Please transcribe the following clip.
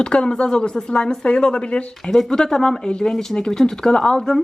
Tutkalımız az olursa slime'ımız fail olabilir. Evet, bu da tamam. Eldivenin içindeki bütün tutkalı aldım.